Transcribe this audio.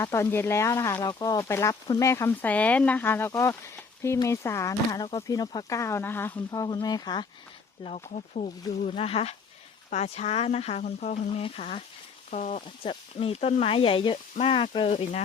ตอนเย็นแล้วนะคะ เราก็ไปรับคุณแม่คำแสนนะคะ แล้วก็พี่เมษานะคะ แล้วก็พี่นพเก้านะคะ คุณพ่อคุณแม่คะ เราก็ผูกอยู่นะคะ ป่าช้านะคะ คุณพ่อคุณแม่คะก็จะมีต้นไม้ใหญ่เยอะมากเลยนะ